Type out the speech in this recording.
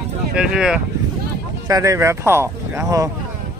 这是在这边泡，然后。